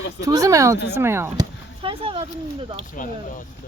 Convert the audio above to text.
조심해요, 조심해요. 살살 맞았는데도 아프면.